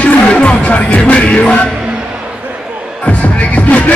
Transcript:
You know I'm trying to get rid of you. Niggas get